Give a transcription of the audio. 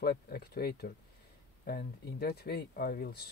Flap actuator, and in that way I will